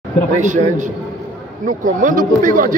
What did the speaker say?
Alexandre no comando pro Bigodinho.